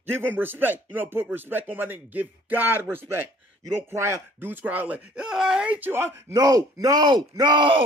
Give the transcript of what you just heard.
Give him respect. You know, put respect on my name. Give God respect. You don't cry out. Dudes cry out like, oh, I hate you. No, no, no.